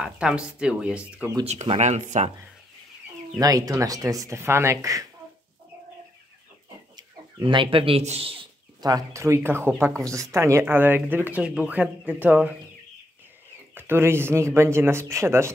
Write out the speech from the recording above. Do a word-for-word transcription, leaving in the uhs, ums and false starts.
A tam z tyłu jest kogucik Maranca. No i tu nasz ten Stefanek. Najpewniej ta trójka chłopaków zostanie, ale gdyby ktoś był chętny, to któryś z nich będzie na sprzedaż.